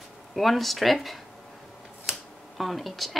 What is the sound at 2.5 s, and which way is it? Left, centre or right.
Speech, centre.